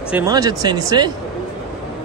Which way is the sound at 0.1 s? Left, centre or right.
Centre.